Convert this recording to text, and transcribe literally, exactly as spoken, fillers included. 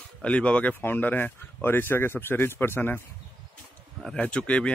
अली बाबा के फाउंडर हैं और एशिया के सबसे रिच पर्सन हैं, रह चुके भी हैं।